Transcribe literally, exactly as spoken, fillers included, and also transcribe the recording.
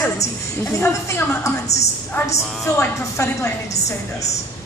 And the other thing I'm gonna, I'm gonna just, I just feel like prophetically I need to say this.